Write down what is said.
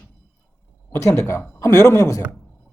어떻게 하면 될까요? 한번 여러분 해보세요.